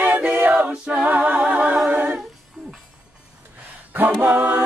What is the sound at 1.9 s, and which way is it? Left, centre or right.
A capella, right.